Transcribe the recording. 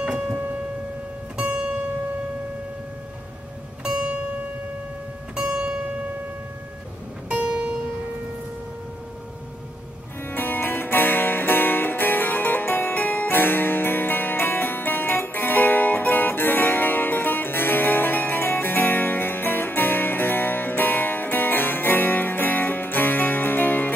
(no speech)